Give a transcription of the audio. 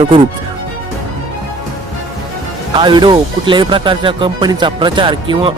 करू. हा व्हिडिओ कुठल्याही प्रकारच्या कंपनीचा प्रचार किंवा